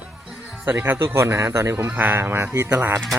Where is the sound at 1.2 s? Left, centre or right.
Right.